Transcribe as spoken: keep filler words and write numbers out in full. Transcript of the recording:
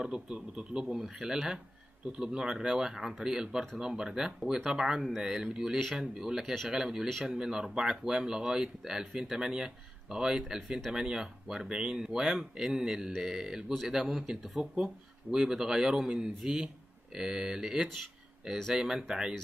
برضو بتطلبه من خلالها، تطلب نوع الروا عن طريق ال part number ده. وطبعا ال modulation بيقول لك هي شغالة modulation من أربعة QAM لغاية ألفين وتمانية لغاية ألفين وتمانية وأربعين QAM. ان الجزء ده ممكن تفكه وبتغيره من V ل H زي ما انت عايز.